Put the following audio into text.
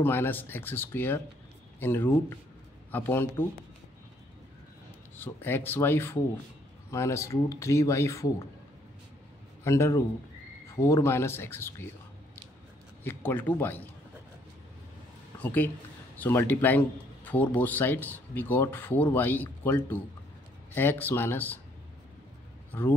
Minus x square in root upon 2. So x by 4 minus root 3 by 4 under root 4 minus x square equal to y. Okay, so multiplying 4 both sides, we got 4y equal to x minus root.